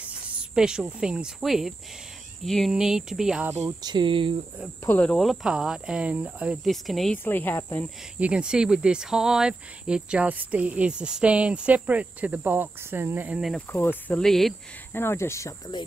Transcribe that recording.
Special things with, you need to be able to pull it all apart, and this can easily happen. You can see with this hive, it just is a stand separate to the box, and then of course the lid, and I'll just shut the lid.